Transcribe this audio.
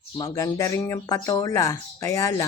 Maganda rin yung patola. Kaya lang,